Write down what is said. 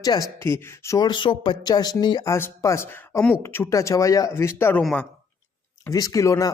50થી 1650ની આસપાસ અમુક છૂટાછવાયા વિસ્તારોમાં 20 કિલોના.